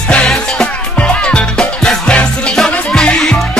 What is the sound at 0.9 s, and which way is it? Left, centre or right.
Music, centre.